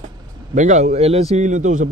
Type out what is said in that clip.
Venga, él es civil, entonces usted